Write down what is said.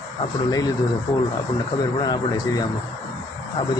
આપણે લઈ લીધું છે ફૂલ, આપણને ખબર પડે ને આપણે સીવી આમાં આ બધી.